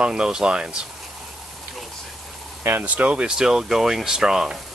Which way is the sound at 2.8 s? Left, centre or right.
Right.